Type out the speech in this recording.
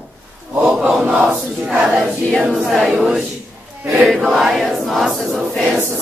O pão nosso de cada dia nos dai hoje, perdoai as nossas ofensas,